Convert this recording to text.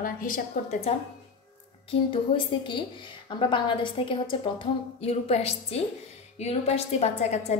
হিসাব করতে চান। কিন্তু হয়েছে কি, আমরা বাংলাদেশ থেকে হচ্ছে প্রথম ইউরোপে আসছি বাচ্চা কাচ্চা।